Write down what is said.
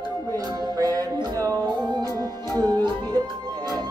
Mình bên nhau thư viết.